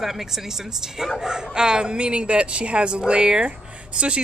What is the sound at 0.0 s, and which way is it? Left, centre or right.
Speech, centre.